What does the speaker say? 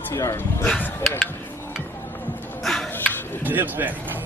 TR. Put your hips back.